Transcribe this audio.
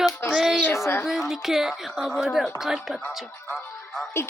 Ve yazanı like, abone, kalp atacağım.